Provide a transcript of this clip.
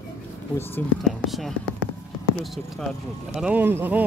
Wasting time. So close to Third Road. I don't.